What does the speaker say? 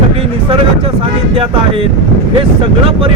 सगळी निसर्गाच्या सानिध्यात आहेत. हे सगळं.